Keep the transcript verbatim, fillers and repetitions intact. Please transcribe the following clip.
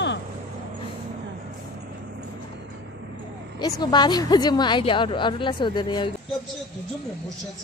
यसको बारेमा चाहिँ म अहिले अरू अरूलाई सोधेर। སྐྱབས་རྗེ བདུད་འཇོམས་རིན་པོ་ཆེ།